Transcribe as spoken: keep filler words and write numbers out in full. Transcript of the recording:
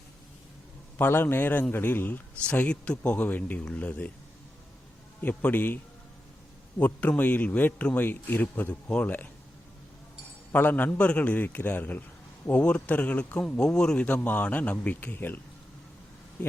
பல நேரங்களில் சகித்து போக வேண்டியுள்ளது. எப்படி ஒற்றுமையில் வேற்றுமை இருப்பது போல பல நண்பர்கள் இருக்கிறார்கள். ஒவ்வொருத்தர்களுக்கும் ஒவ்வொரு விதமான நம்பிக்கைகள்.